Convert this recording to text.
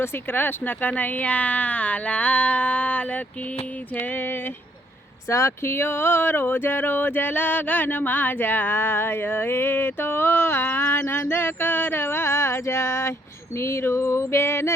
શ્રી કૃષ્ણ કનૈયા લાલ કી જય. સખીઓ રોજ રોજ લગનમાં જાય, એ તો આનંદ કરવા જાય. નીરુબેન.